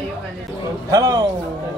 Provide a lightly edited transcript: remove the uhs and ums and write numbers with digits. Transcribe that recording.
Hello.